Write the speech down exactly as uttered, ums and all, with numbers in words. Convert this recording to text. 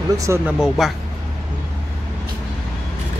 Nước sơn là màu bạc.